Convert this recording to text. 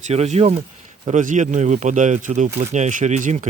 Ці розйоми, роз'єдную, випадає сюди уплотняюча резинка.